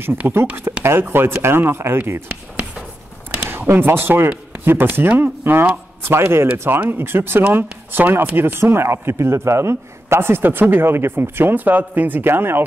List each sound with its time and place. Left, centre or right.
0.2 s a man's voice: right
0.7 s a sound: right
1.1 s speech: right
3.4 s a man's voice: right